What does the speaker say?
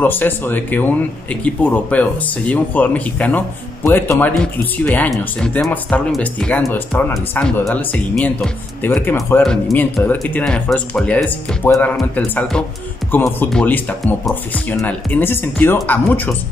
Proceso de que un equipo europeo se lleve un jugador mexicano puede tomar inclusive años en temas de estarlo investigando, de estarlo analizando, de darle seguimiento, de ver que mejora el rendimiento, de ver que tiene mejores cualidades y que puede dar realmente el salto como futbolista, como profesional. En ese sentido, a muchos.